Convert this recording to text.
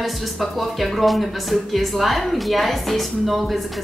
С распаковки огромной посылки из Lime. Я здесь много заказала.